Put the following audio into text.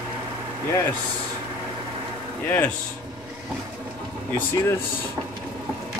Yes. Yes. You see this?